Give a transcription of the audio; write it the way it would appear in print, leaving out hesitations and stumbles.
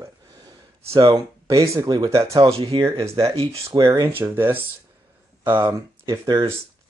So basically what that tells you here is that each square inch of this, if there's